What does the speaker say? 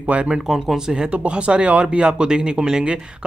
Requirement कौन कौन से हैं, तो बहुत सारे और भी आपको देखने को मिलेंगे।